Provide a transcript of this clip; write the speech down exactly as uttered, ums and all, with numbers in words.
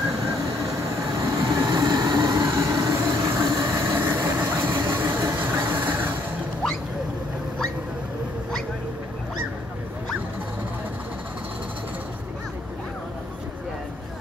(no speech)